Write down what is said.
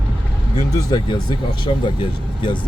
Gündüz de gezdik, akşam da gezdik.